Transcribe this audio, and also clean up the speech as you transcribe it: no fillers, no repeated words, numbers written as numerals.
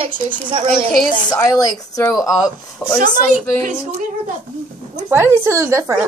Picture. She's not really in case I like throw up or something. Chris, go get her that. Why do these two look different?